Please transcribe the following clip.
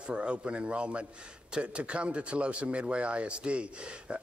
For open enrollment to come to Tuloso Midway ISD.